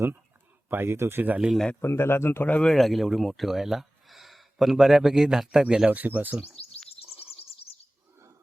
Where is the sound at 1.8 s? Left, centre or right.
Left.